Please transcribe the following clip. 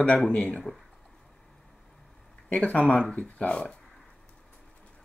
ගුණය එනකොට. ඒක සමාධි ශික්ෂාවයි.